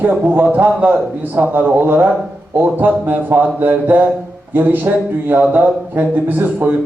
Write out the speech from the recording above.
Bu vatanla insanları olarak ortak menfaatlerde gelişen dünyada kendimizi soyut.